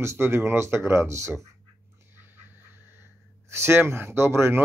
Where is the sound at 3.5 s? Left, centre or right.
Right.